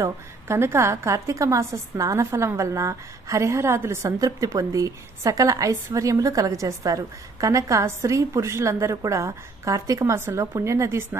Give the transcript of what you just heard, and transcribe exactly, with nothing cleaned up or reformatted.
కనుక కార్తీక మాస స్నానఫలం వలన హరిహరాదులు సంతృప్తి పొంది సకల ఐశ్వర్యములు కలగజేస్తారు. కనుక స్త్రీ పురుషులందరూ కూడా కార్తీక మాసంలో పుణ్యనది స్నానం.